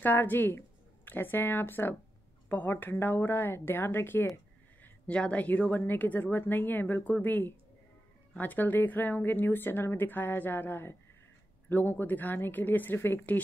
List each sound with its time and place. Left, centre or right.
0.0 s a woman's voice: left
4.8 s a woman's voice: centre